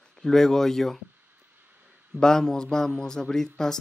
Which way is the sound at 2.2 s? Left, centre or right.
Centre.